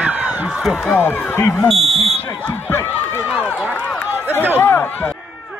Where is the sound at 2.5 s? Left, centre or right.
Left.